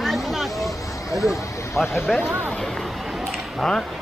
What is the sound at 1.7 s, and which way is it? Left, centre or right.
Speech, left.